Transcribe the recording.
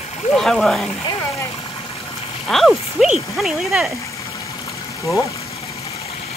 That one. Arrowhead. Oh, sweet. Honey, look at that. Cool.